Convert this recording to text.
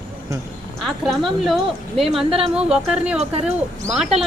ఆ క్రమంలో మేమందరము ఒకరిని ఒకరు మాటలు.